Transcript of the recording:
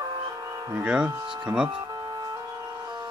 There we go, it's come up.